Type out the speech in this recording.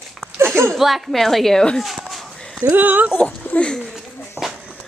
I can blackmail you.